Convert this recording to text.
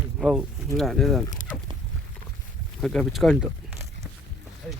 Oh, yan, yan. Nagkabits kanto.